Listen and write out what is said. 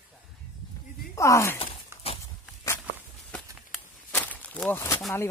Wah, Sonali.